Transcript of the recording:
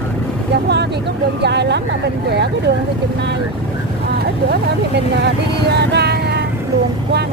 Dạ hoa thì con đường dài lắm mà mình quẹo cái đường thì chừng này ít bữa nữa thì mình đi ra luồng qua.